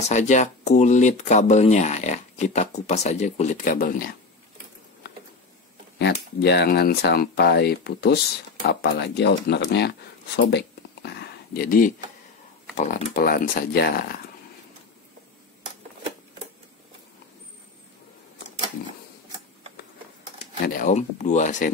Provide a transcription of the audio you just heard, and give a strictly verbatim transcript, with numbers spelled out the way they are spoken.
Saja kulit kabelnya ya, kita kupas saja kulit kabelnya. Ingat, jangan sampai putus, apalagi outernya sobek. Nah, jadi pelan-pelan saja. Ingat ya Om, dua sentimeter.